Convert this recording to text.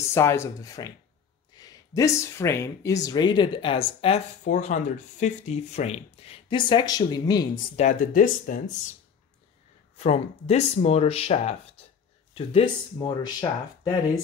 Size of the frame. This frame is rated as F450 frame. This actually means that the distance from this motor shaft to this motor shaft, that is